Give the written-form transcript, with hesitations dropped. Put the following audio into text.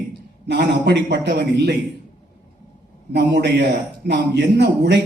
நான் அப்படிப்பட்டவன் இல்லை. நாம் என்ன உழை.